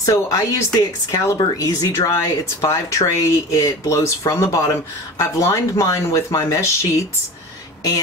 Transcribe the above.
So I use the Excalibur EasyDry. It's 5 tray. It blows from the bottom. I've lined mine with my mesh sheets.